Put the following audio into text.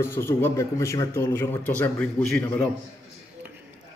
Questo sugo, vabbè, come ci metto, ce lo metto sempre in cucina, però.